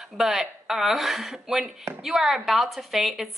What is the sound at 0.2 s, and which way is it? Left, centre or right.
A woman's voice, centre.